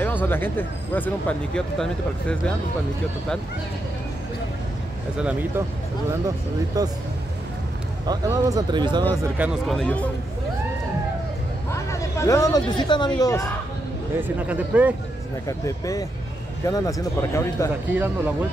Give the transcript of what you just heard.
Ahí vamos a la gente. Voy a hacer un paniqueo totalmente para que ustedes vean, un paniqueo total. Ahí está el amiguito, saludando, saluditos. Ahora vamos a entrevistar, vamos a acercarnos con ellos. ¿De dónde nos visitan, amigos? De Zinacantepec. Zinacantepec. ¿Qué andan haciendo por acá ahorita? Pues aquí dando la vuelta.